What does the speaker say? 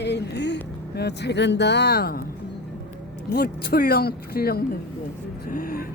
야, 잘 간다. 물 출렁출렁.